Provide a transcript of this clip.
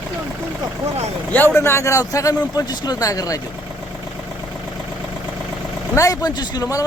तुमचा फोन आहे. एवढं नांगर आहोत सगळं मिळून 25 किलो नांगर नाही तो. नाही 25 किलो मला.